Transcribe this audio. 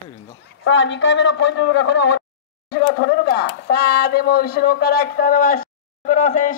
さあ2回目のポイントがこれはが取れるか。さあでも後ろから来たのは黒選手。